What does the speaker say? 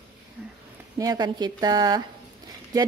Ini akan kita.